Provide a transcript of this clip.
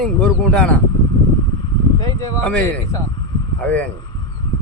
కోరుకుంటానా. జై జవాన్, జై అమే. కిసాన్. అవే అని.